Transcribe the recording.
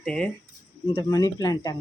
இந்த money plant.